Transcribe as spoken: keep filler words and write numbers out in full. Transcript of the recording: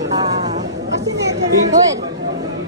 Ah. Hoy.